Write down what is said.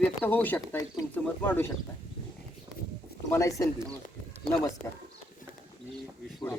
व्यक्त होऊ शकताय, तुमचं मत मांडू शकताय. तुम्हाला ही संधी. नमस्कार. मी विष्णू.